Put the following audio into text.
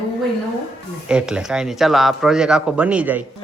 હોય નવું. એટલે કાંઈ નહીં, ચાલો આ પ્રોજેક્ટ આખો બની જાય.